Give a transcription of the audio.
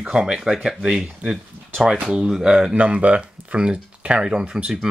Comic. They kept the title number from the carried on from Super.